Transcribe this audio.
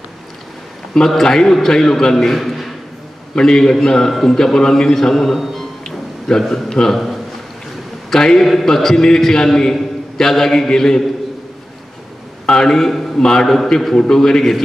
मग काही उत्साही लोकांनी, म्हणजे ही घटना तुमच्या परवानगीने सांगू ना डॉक्टर, हां, काही पक्षी निरीक्षकांनी त्या जागी गेलेत आणि महाडोकचे फोटो वगैरे घेतले.